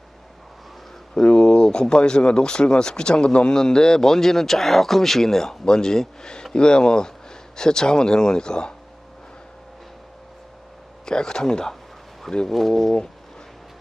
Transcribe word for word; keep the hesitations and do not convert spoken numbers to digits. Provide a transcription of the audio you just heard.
그리고 곰팡이 슬거나 녹슬거나 습기 찬 것도 없는데 먼지는 조금씩 있네요. 먼지. 이거야 뭐 세차하면 되는 거니까 깨끗합니다. 그리고.